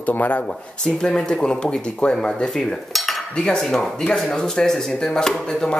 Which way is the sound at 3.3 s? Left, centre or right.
Centre.